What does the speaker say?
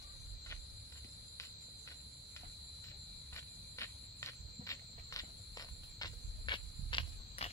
(no speech)